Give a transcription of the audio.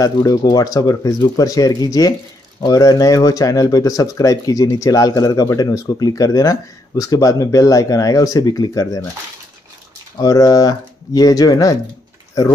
Video को WhatsApp और Facebook पर शेयर कीजिए और नए हो चैनल पे तो सब्सक्राइब कीजिए, नीचे लाल कलर का बटन उसको क्लिक कर देना, उसके बाद में बेल आइकन आएगा उसे भी क्लिक कर देना। और ये जो है ना।